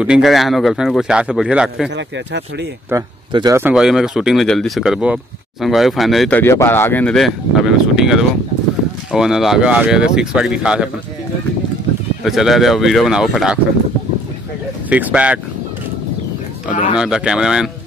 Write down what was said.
Shooting करे आए हन, गर्लफ्रेंड को से बढ़िया लागथे। अच्छा लगथे, अच्छा थोड़ी है। तो चलो संगवारी, मैं शूटिंग में जल्दी से करबो। अब संगवारी फाइनली तरिया पार आ गए न रे, अभी मैं शूटिंग करबो। और ना आगे आ गए रे, सिक्स पैक दिखा है अपन। तो चलो रे, अब वीडियो बनाओ फटाक से, सिक्स पैक। और दोनों the cameraman.